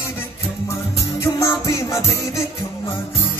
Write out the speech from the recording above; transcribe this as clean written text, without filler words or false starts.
Come on, come on, be my baby, come on.